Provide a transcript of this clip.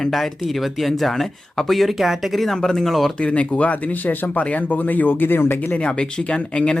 2025 ആണ്. അപ്പോൾ ഈ ഒരു കാറ്റഗറി നമ്പർ നിങ്ങൾ ഓർത്തിരുന്നേക്കുക. അതിനുശേഷം പറയാൻ പോകുന്ന യോഗ്യതയുണ്ടെങ്കിൽ ഇനി അപേക്ഷിക്കാൻ എങ്ങനെ